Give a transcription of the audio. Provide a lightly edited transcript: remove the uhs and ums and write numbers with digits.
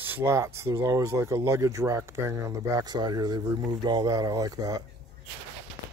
Slats. There's always like a luggage rack thing on the backside here. They've removed all that. I like that.